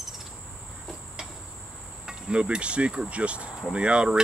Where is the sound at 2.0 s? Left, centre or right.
Centre.